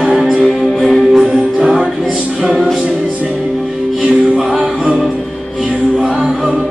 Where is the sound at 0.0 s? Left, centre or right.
Centre.